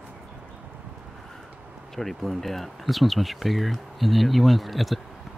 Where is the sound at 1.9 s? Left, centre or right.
Centre.